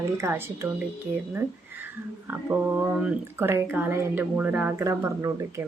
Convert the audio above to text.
അതിൽ കാശിട്ടുകൊണ്ടിരിക്കുകയായിരുന്നു. അപ്പോൾ കുറേ കാലം എന്റെ മോളൊരാഗ്രഹം പറഞ്ഞുകൊണ്ടിരിക്കുകയാണ്.